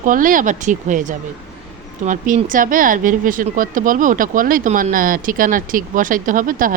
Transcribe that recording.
করলেই আবার ঠিক হয়ে যাবে। তোমার পিন চাবে আর ভেরিফিকেশন করতে বলবে, ওটা করলেই তোমার ঠিকানা ঠিক বসাইতে হবে, তাহলে।